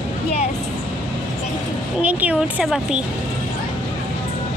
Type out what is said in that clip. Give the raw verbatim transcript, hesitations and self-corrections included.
Yes, ये cute सा puppy.